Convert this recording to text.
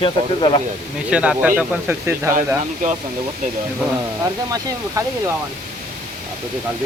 Success झाला. Mission आताचा पण सक्सेस झालेला. हे बघा. अर्धे मासे खाली गेले बाबा. आता ते खाली.